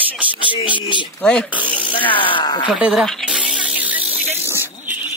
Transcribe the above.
ओए छोटे इधर।